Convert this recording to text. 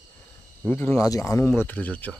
요 줄은 아직 안 오므라뜨려졌죠.